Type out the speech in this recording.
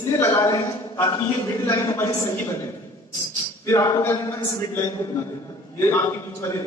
इसलिए लगा रहे हैं ताकि ये मिड लाइन हमारी सही बने। फिर आपको क्या करना है, इस मिड लाइन को बना देना, ये आपकी बीच वाली।